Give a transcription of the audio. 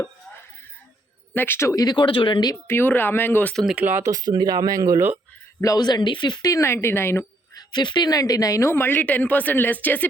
Next ఇది కూడా చూడండి, ప్యూర్ రామ్యాంగో వస్తుంది, క్లాత్ వస్తుంది రామ్యాంగోలో. బ్లౌజ్ అండి 1599, 1599. మళ్ళీ 10% లెస్ చేసి.